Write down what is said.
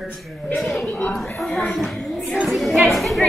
You guys can